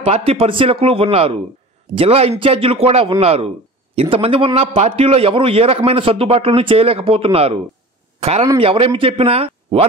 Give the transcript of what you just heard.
Party పరిశీలకులు ఉన్నారు. జిల్లా ఇన్ఛార్జీలు కూడా ఉన్నారు. ఇంతమంది ఉన్నా పార్టీలో ఎవరూ ఏ రకమైన సర్దుబాట్లను చేయలేకపోతున్నారు. కారణం ఎవరేమి చెప్పినా వారు